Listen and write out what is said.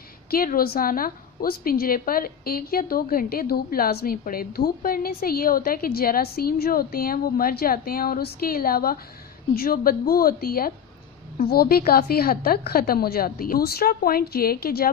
कि रोज़ाना उस पिंजरे पर 1 या 2 घंटे धूप लाजमी पड़े। धूप पड़ने से ये होता है कि जरासीम जो होते हैं वो मर जाते हैं और उसके अलावा जो बदबू होती है वो भी काफ़ी हद तक ख़त्म हो जाती है। दूसरा पॉइंट ये कि जब